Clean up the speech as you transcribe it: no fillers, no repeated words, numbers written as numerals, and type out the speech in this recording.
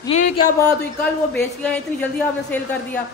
ये क्या बात हुई, कल वो बेच गए, इतनी जल्दी आपने सेल कर दिया?